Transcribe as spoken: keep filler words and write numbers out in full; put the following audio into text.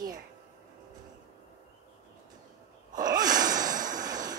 Here.